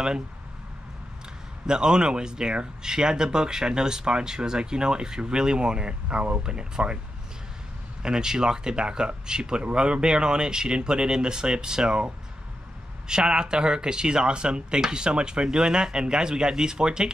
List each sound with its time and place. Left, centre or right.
1.7 s speech: centre
8.0 s speech: centre
13.1 s speech: centre